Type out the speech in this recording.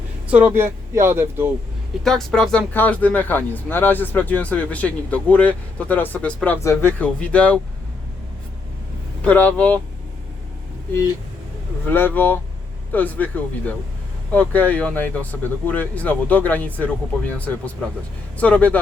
Co robię? Jadę w dół. I tak sprawdzam każdy mechanizm. Na razie sprawdziłem sobie wysięgnik do góry, to teraz sobie sprawdzę wychył wideł. W prawo i w lewo. To jest wychył wideł. Ok, i one idą sobie do góry i znowu do granicy ruchu powinienem sobie posprawdzać. Co robię dalej?